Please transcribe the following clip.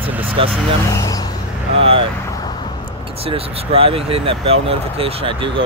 And discussing them. Consider subscribing, hitting that bell notification. I do go